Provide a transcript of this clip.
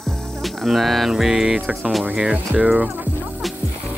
And then we took some over here too.